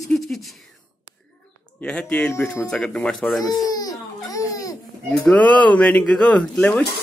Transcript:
یہِ ہے تیٖل بیٖٹھمٕژ، اگر دِمو أسۍ تھوڑا أمِس۔ یہِ گوٚو، میٛانہِ گوٚو، تُلے وٕچھ۔